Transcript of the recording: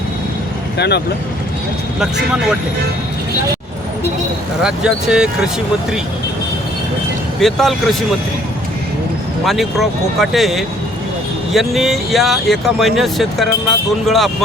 काय नाव आपलं? लक्ष्मण वडले. राज्याचे कृषी मंत्री, बेताल कृषी मंत्री माणिकराव कोकाटे यांनी या एका महिन्यात शेतकऱ्यांना दोन वेळा अपमान.